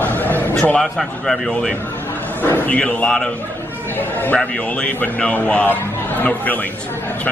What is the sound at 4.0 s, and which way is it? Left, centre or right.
Speech, left.